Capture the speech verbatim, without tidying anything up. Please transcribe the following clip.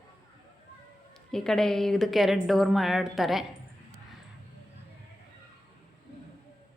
ಈ ಕಡೆ ಇದಕ್ಕೆ ಎರಡು ಡೋರ್ ಮಾಡ್ತಾರೆ.